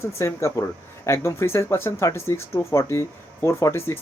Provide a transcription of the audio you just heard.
Same কাপড়ের, একদম free size পাচ্ছেন 36 to 44, 46।